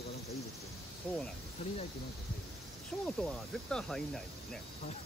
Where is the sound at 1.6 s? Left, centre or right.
Left.